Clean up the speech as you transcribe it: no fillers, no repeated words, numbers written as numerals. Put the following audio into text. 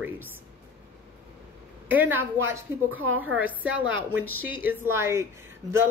And I've watched people call her a sellout when she is like the